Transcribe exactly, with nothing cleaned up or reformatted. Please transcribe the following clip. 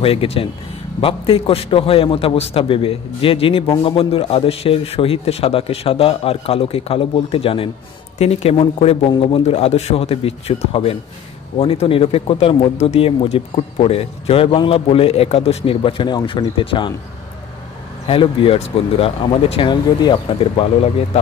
হয়ে গেছেন। ভাবতেই কষ্ট হয় এমতাবস্থা ভেবে যে যিনি বঙ্গবন্ধুর আদর্শের সহিত সাদাকে সাদা আর কালোকে কালো বলতে জানেন, তিনি কেমন করে বঙ্গবন্ধুর আদর্শ হতে বিচ্যুত হবেন। উনি তো নিরপেক্ষতার মধ্য দিয়ে মুজিবকোট পরে জয় বাংলা বলে একাদশ নির্বাচনে অংশ নিতে চান। হ্যালো ভিউয়ার্স বন্ধুরা, আমাদের চ্যানেল যদি আপনাদের ভালো লাগে।